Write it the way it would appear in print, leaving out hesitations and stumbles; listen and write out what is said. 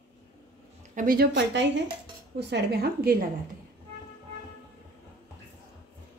अभी जो पलटाई है उस साइड में हम घी लगाते हैं।